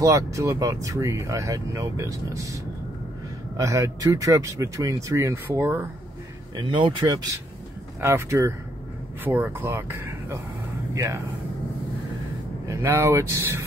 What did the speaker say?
O'clock till about 3, I had no business. I had 2 trips between 3 and 4, and no trips after 4 o'clock. Yeah. And now it's